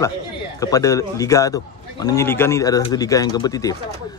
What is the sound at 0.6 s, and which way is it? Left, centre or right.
Speech, centre.